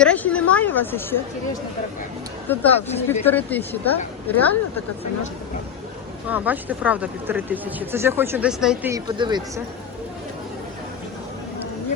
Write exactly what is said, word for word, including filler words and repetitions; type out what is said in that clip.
Речі немає у вас ще? Черешня дорогая. То так, щось півтори тисячі, так? Реально така ціна? А, бачите, правда, півтори тисячі. Це ж я хочу десь знайти і подивитися.